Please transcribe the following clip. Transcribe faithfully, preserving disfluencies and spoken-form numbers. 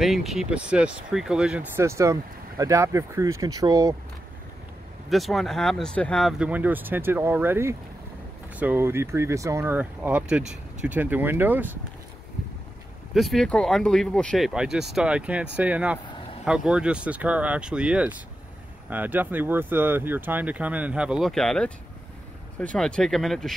Lane keep assist, pre-collision system, adaptive cruise control. This one happens to have the windows tinted already, so the previous owner opted to tint the windows. This vehicle, unbelievable shape. I just, uh, I can't say enough how gorgeous this car actually is. Uh, definitely worth uh, your time to come in and have a look at it. So I just wanna take a minute to